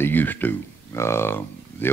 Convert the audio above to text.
They used to. The